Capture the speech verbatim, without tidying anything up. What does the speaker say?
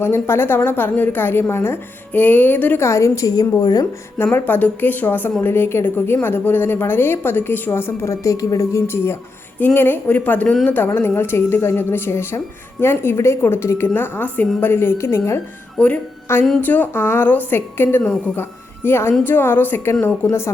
ഞാൻ പലതവണ പറഞ്ഞൊരു കാര്യമാണ്, ഏതൊരു കാര്യം ചെയ്യുമ്പോഴും നമ്മൾ പതുക്കെ ശ്വാസം ഉള്ളിലേക്ക് എടുക്കുകയും അതുപോലെ തന്നെ വളരെ പതുക്കെ ശ്വാസം പുറത്തേക്ക് വിടുകയും ചെയ്യുക. ഇങ്ങനെ ഒരു പതിനൊന്ന് തവണ നിങ്ങൾ ചെയ്തു കഴിഞ്ഞതിന് ശേഷം ഞാൻ ഇവിടെ കൊടുത്തിരിക്കുന്ന ആ സിമ്പലിലേക്ക് നിങ്ങൾ ഒരു അഞ്ചോ ആറോ സെക്കൻഡ് നോക്കുക. ഈ അഞ്ചോ ആറോ സെക്കൻഡ് നോക്കുന്ന.